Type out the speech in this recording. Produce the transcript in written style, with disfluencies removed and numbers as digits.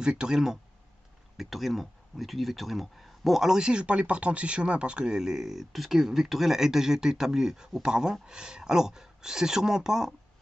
Vectoriellement. Vectoriellement. On étudie vectoriellement. Bon, alors ici, je vais parler par 36 chemins parce que tout ce qui est vectoriel a déjà été établi auparavant. Alors, c'est sûrement pas.